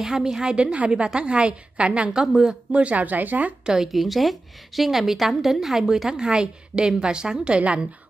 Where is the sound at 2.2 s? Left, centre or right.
Centre.